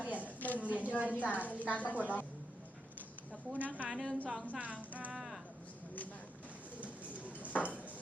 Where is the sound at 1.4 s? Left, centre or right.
Right.